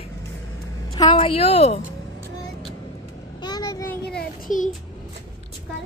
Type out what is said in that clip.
How are you? Good. And I didn't get a tea.